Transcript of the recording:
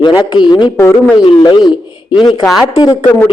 எனக்கு இனி பொறுமை இல்லை, இனி காத்திருக்க.